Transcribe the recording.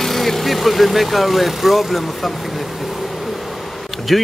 People that make our problem or something like this. Do